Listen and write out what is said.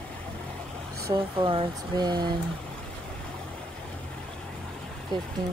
So far it's been 15.